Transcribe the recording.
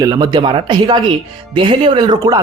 ಮದ್ಯ ಮಾರಾಟ. ಹೀಗಾಗಿ ದೆಹಲಿಯವರೆಲ್ಲರೂ ಕೂಡ.